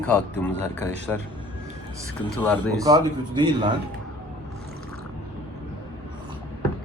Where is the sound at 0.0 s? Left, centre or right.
Centre.